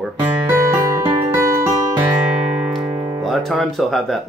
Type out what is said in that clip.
A lot of times they'll have that